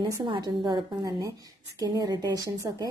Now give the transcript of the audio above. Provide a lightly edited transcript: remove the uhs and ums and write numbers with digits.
മാറ്റുന്നതോടൊപ്പം തന്നെ skin irritations ഒക്കെ.